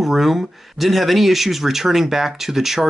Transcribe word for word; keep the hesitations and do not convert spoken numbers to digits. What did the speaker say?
Room. Didn't have any issues returning back to the charge.